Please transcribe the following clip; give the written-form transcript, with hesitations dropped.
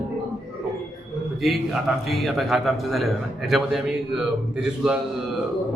म्हणजे आता आमची आता हा आमचं झालेलं आहे ना, याच्यामध्ये आम्ही त्याचेसुद्धा.